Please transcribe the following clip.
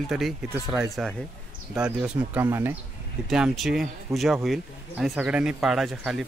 तरी इथंच राहायचं आहे 10 दिवस मुक्कामाने. इथे आमची पूजा होईल आणि सगळ्यांनी पाडाच्या खाली.